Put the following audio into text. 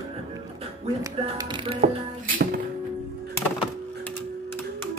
Without a friend like you.